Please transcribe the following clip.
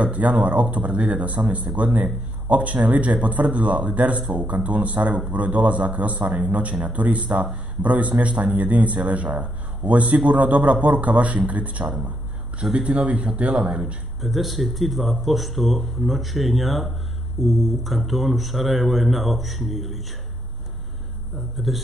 Januar-oktobar 2018. godine općina Ilidža je potvrdila liderstvo u kantonu Sarajevo po broju dolazaka i ostvarenih noćenja turista, broju smještajnih jedinica i ležaja. Ovo je sigurno dobra poruka vašim kritičarima. Hoće li biti novih hotela na Ilidži? 52% noćenja u kantonu Sarajevo je na općini Ilidža.